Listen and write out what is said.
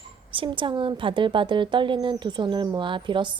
심청은 바들바들 떨리는 두 손을 모아 빌었습니다.